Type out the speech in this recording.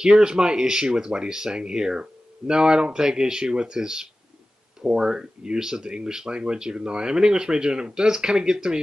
Here's my issue with what he's saying here. No, I don't take issue with his poor use of the English language, even though I am an English major and it does kind of get to me.